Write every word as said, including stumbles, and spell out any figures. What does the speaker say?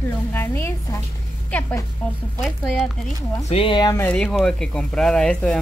Longaniza, que pues por supuesto ya te dijo, ¿va? Sí, ella me dijo que comprara esto, ella.